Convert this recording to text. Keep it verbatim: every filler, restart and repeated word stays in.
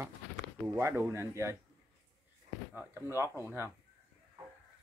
Đuôi quá đuôi nè anh chị ơi. Đó, chấm gót luôn thấy không?